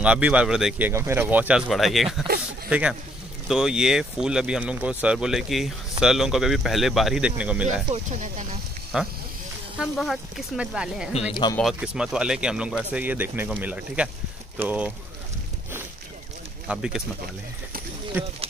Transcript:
आप भी बार बार देखिएगा, मेरा वॉच चार्ज बढ़ाइएगा, ठीक है। तो ये फूल अभी हम लोग को सर बोले कि सर लोगों को भी अभी पहले बार ही देखने को मिला है। हाँ, हम बहुत किस्मत वाले हैं, हम बहुत किस्मत वाले हैं कि हम लोग को ऐसे ये देखने को मिला, ठीक है। तो आप भी किस्मत वाले हैं।